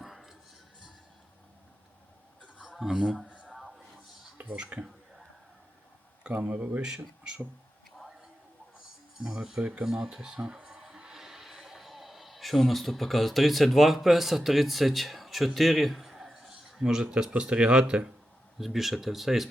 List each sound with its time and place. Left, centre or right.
0.0 s music: centre
3.0 s speech: centre
3.2 s a sound: right
3.5 s a sound: centre
4.5 s speech: right
6.4 s speech: right
6.8 s speech: centre
9.1 s speech: centre
9.8 s speech: centre
18.6 s speech: centre